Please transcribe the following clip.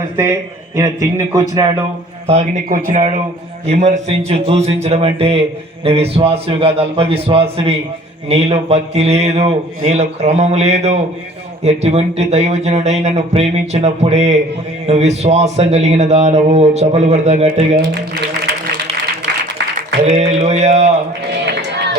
వస్తే ఈయన తిన్నికొచ్చినాడు, తాగినికొచ్చినాడు, విమర్శించి దూషించడం అంటే నువ్వు విశ్వాసివి కాదు, అల్ప విశ్వాసివి. నీలో భక్తి లేదు, నీలో క్రమం లేదు. ఎటువంటి దైవజనుడైనా నువ్వు ప్రేమించినప్పుడే నువ్వు విశ్వాసం కలిగిన దానవు. చప్పట్లు కొడతాం గట్టిగా. హల్లెలూయా.